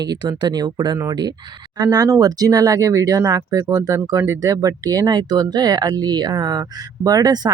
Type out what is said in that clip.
ಹೇಗಿತ್ತು ಅಂತ ನೀವು ಕೂಡ ನೋಡಿ. ನಾನು ಒರ್ಜಿನಲ್ ಆಗಿ ವಿಡಿಯೋನ ಹಾಕಬೇಕು ಅಂತ ಅಂದ್ಕೊಂಡಿದ್ದೆ. ಬಟ್ ಏನಾಯಿತು ಅಂದರೆ ಅಲ್ಲಿ ಬರ್ಡೇ.